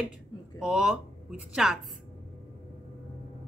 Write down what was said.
Or with chat.